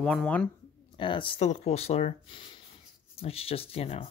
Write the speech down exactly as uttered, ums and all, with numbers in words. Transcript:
one one. Yeah, it's still a cool slur. It's just, you know,